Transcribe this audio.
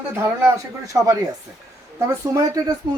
ধারণা আশা করি সবারই আছে। তবে সুমাইয়া ট্রেডার্স।